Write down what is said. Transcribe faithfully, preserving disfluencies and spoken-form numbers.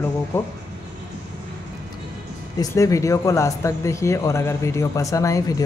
लोगों को, इसलिए वीडियो को लास्ट तक देखिए। और अगर वीडियो पसंद आई, वीडियो।